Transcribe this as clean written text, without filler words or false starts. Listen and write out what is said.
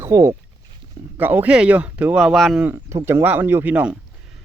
โคกก็โอเคอยู่ ถือว่าหว่านทุกจังหวะมันอยู่พี่น้อง